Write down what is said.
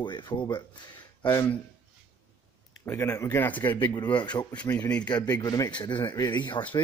Bought it for, but we're gonna have to go big with the workshop, which means we need to go big with the mixer, doesn't it? Really, high speed.